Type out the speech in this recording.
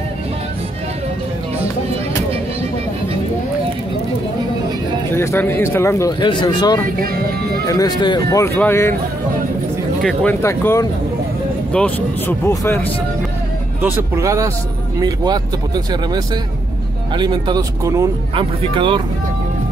Ya están instalando el sensor en este Volkswagen que cuenta con dos subwoofers, 12 pulgadas, 1000 watts de potencia RMS, alimentados con un amplificador.